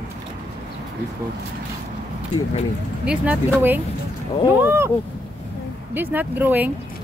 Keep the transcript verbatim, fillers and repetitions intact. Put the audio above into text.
This one. Here, honey. This not growing? Oh, oh. This not growing?